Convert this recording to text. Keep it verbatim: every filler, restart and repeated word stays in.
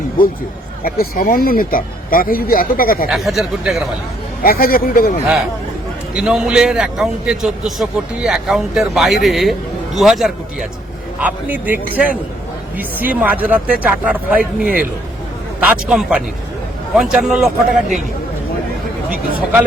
বলছে একটা সামান্য নেতা, তার কাছে যদি এত টাকা থাকে, এক হাজার কোটি টাকার মালিক। এক হাজার কোটি টাকার মালিক। হ্যাঁ, তৃণমূলের অ্যাকাউন্টে চোদ্দশো কোটি, অ্যাকাউন্টের বাইরে দু হাজার কোটি আছে। আপনি দেখছেন, পিসি মাঝরাতে চার্টার ফ্লাইট নিয়ে এলো তাজ কোম্পানির, পঞ্চান্ন লক্ষ টাকা ডেলি সকালে।